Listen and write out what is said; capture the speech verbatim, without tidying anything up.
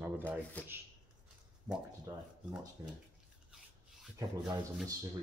Another day, which might be today. We might spend a, a couple of days on this every.